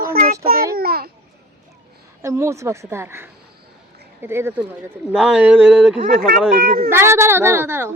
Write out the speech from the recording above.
মোচ বাক্স দাঁড়া, এটা তুলবো, এটা তুলবো। না, কিছু দাঁড়াও দাঁড়াও দাঁড়াও দাঁড়াও।